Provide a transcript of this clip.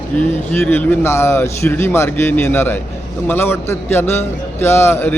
की ही रेल्वे शिर्डी मार्गे नेणार आहे. तर मला वाटतं त्यानं त्या.